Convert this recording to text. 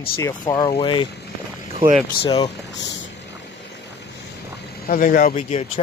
See a far away clip, so I think that'll be good.